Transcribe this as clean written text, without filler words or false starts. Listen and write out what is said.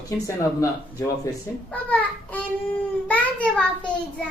Kim senin adına cevap versin? Baba, ben cevap vereceğim.